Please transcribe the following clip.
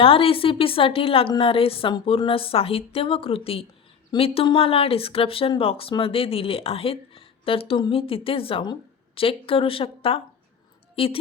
या रेसिपीसाठी लागणारे संपूर्ण साहित्य व कृती मी तुम्हाला डिस्क्रिप्शन बॉक्समध्ये दिले आहेत, तर तुम्ही तिथे जाऊन चेक करू शकता. इथे.